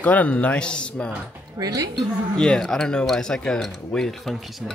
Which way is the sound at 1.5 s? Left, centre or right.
Right.